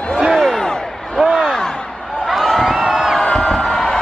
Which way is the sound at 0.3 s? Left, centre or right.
Centre.